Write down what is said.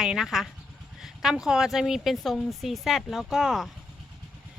นะคะ กำคอจะมีเป็นทรง CZ แล้วก็